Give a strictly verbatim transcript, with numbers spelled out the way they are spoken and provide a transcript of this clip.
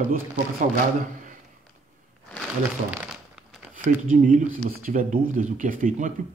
Doce, pipoca salgada. Olha só. Feito de milho. Se você tiver dúvidas do que é feito uma pipoca.